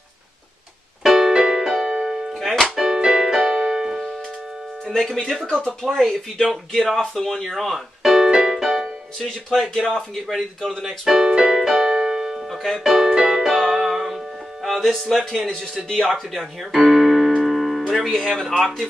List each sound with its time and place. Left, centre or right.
1.0 s music: centre
2.3 s music: centre
2.6 s keyboard: centre
4.8 s speech: centre
7.5 s keyboard: centre
9.5 s speech: centre
10.8 s speech: centre
11.2 s keyboard: centre
11.9 s keyboard: centre
12.4 s speech: centre
12.8 s music: centre
16.1 s speech: centre
16.9 s keyboard: centre
18.1 s speech: centre